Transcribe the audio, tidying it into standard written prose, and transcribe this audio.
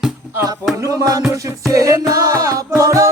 আপন মানুষ চেনা বড়।